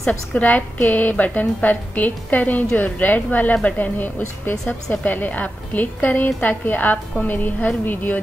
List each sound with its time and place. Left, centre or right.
0.3 s a woman's voice: left